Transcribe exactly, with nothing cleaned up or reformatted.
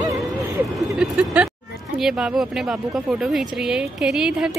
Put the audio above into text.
ये बाबू अपने बाबू का फोटो खींच रही है, कह रही है इधर।